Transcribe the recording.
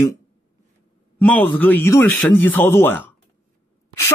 帽子哥一顿神级操作呀！